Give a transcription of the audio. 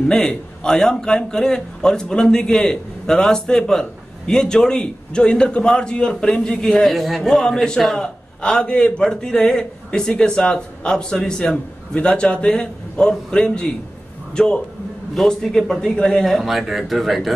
नए आयाम कायम करे और इस बुलंदी के रास्ते पर ये जोड़ी जो इंद्र कुमार जी और प्रेम जी की है वो हमेशा आगे बढ़ती रहे। इसी के साथ आप सभी से हम विदा चाहते हैं। और प्रेम जी जो दोस्ती के प्रतीक रहे हैं, हमारे डायरेक्टर राइटर।